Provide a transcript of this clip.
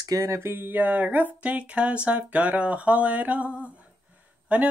It's gonna be a rough day 'cause I've gotta haul it all. I know.